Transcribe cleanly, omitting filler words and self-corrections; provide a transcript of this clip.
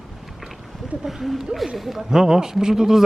I to taki duży chyba. No, może to.